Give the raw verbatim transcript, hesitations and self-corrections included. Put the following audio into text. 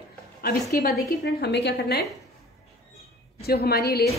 अब इसके बाद देखिए फ्रेंड हमें क्या करना है, जो हमारी लेस।